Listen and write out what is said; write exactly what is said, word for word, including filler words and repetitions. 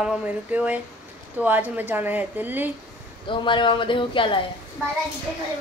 मामा में रुके हुए। तो आज हमें जाना है दिल्ली। तो हमारे मामा देखो क्या लाया। बालाजी।